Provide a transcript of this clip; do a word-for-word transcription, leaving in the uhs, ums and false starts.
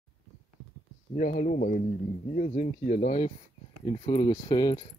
Ja, hallo meine Lieben, wir sind hier live in Friedrichsfeld.